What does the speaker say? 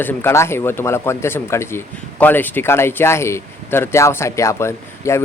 SIM card आहे व तुम्हाला कोणत्या सिम कार्डची कॉल हिस्ट्री काढायची आहे, तर त्यासाठी आपण या.